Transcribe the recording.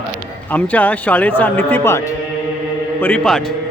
आमच्या शाळेचा नीतिपाठ, परिपाठ.